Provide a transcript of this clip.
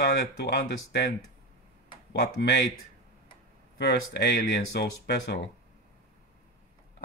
Started to understand what made first Alien so special.